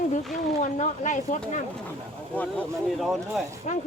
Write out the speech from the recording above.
ดึกยังมวนเนาะไล่สดน้ำ มันไม่ร้อนด้วย กลาง